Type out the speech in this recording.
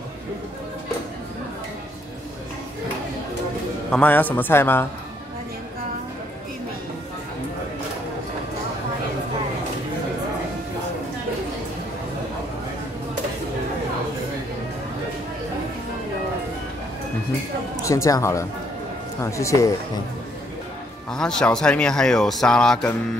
妈妈要什么菜吗？年糕、玉米、花椰菜。嗯哼，先这样好了。啊，谢谢。嗯。啊，它小菜里面还有沙拉跟。